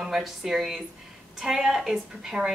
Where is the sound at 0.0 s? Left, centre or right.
Centre.